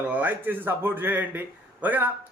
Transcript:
Like చేసి support చేయండి, ఓకేనా?